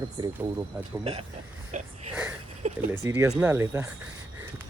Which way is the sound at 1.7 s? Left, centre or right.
Right.